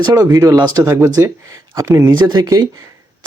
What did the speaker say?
এছাড়াও ভিডিও লাস্টে থাকবে যে আপনি নিজে থেকেই।